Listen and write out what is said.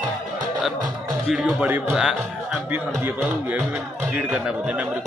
Video बड़ी MB खंदी ऐ, पता होई डिलीट करना पौंदी, मैमोरी।